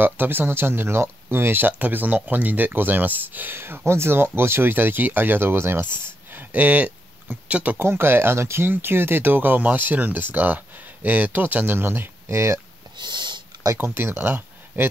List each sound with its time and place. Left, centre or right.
0.0 s speech: right
7.8 s speech: right
12.9 s a sound: right
13.7 s speech: right